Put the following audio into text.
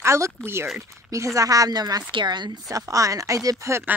I look weird because I have no mascara and stuff on. I did put my